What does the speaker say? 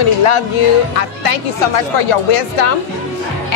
Really love you. I thank you so much for your wisdom.